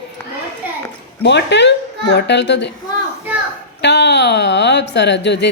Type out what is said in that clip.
Bottle. Bottle તો tub. સરસ. જો જે.